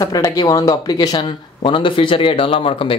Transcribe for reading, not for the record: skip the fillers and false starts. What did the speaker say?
Separate ಆಗಿ ಒಂದೊಂದು application ಒಂದೊಂದು ಫೀಚರ್ಗೆ ಡೌನ್ಲೋಡ್ ಮಾಡ್ಕೊಬೇಕು.